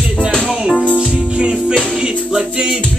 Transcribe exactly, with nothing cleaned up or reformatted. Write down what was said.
Sitting at home, she can't fake it like they ain't.